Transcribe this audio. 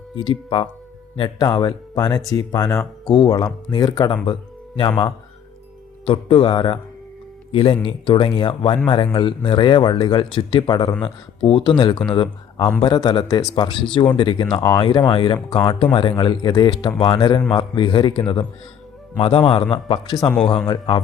ഇരിപ്പ, ഞെട്ടാവൽ, പനച്ചി, പന, കൂവളം, നീർക്കടമ്പ്, ഞമ, തൊട്ടുകാര, ഇലഞ്ഞി തുടങ്ങിയ വൻമരങ്ങളിൽ നിറയെ വള്ളികൾ ചുറ്റിപ്പടർന്ന് പൂത്തുനിൽക്കുന്നതും അംബരതലത്തെ സ്പർശിച്ചുകൊണ്ടിരിക്കുന്ന ആയിരമായിരം കാട്ടുമരങ്ങളിൽ യഥേഷ്ടം വാനരന്മാർ വിഹരിക്കുന്നതും മദമാർന്ന പക്ഷിസമൂഹങ്ങൾ.